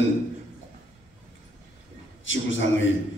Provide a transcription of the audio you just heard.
지구상의.